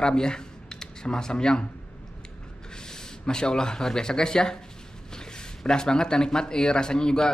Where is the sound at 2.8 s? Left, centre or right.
Centre.